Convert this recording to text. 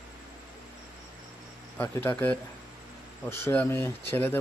পাখিটাকে অবশ্যই আমি ছেড়ে দেব।